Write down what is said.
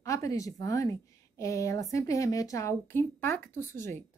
A Perigivani, ela sempre remete a algo que impacta o sujeito.